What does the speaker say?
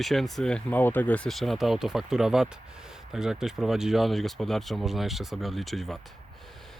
Tysięcy. Mało tego, jest jeszcze na to auto faktura VAT, także jak ktoś prowadzi działalność gospodarczą, można jeszcze sobie odliczyć VAT.